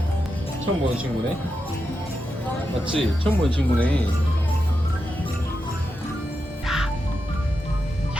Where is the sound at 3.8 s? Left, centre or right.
Centre.